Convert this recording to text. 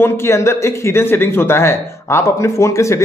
Phone के अंदर एक हिडन सेटिंग्स होता है। आप अपने फोन के सेटिंग्स।